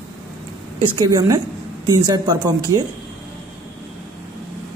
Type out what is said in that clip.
इसके भी हमने 3 सेट परफॉर्म किए।